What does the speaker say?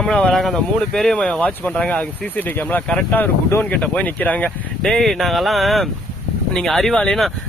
வராங்க. அந்த 3 பேரையும் வாட்ச் பண்றாங்க. அது சிசிடிவி கேமரா கரெக்டா ஒரு குடோன் கிட்ட போய் நிக்கிறாங்க. டேய், நாங்கெல்லாம் நீங்க அறிவாளினா.